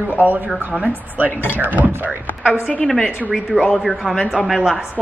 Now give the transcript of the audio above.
All of your comments. This lighting's terrible, I'm sorry. I was taking a minute to read through all of your comments on my last